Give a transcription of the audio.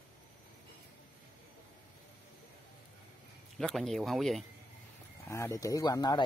Rất là nhiều ha quý vị. Địa chỉ của anh ở đây.